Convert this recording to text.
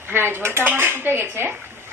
হ্যাঁ, ঝোলটা আমার ফুটে গেছে।